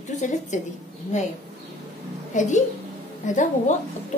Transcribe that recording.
دوز على الثدي هنايا. هذا هو.